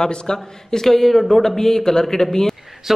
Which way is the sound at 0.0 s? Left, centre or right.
Centre.